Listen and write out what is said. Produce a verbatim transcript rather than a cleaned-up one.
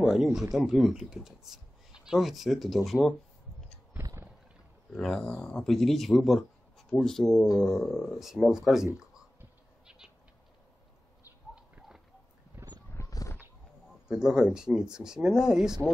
Они уже там привыкли питаться. Кажется, это должно определить выбор в пользу семян в корзинках. Предлагаем синицам семена и смотрим.